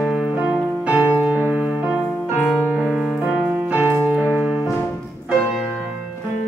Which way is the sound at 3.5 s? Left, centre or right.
Right.